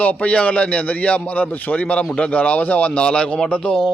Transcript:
અપૈયા એટલે નેંદરિયા મારા, સોરી, મારા મોઢા ઘર આવે છે આવા નાલાયકો માટે તો.